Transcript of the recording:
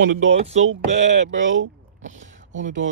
Want a dog so bad, bro. I want a dog.